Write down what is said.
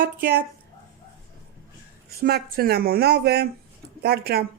Słodkie, smak cynamonowy, także.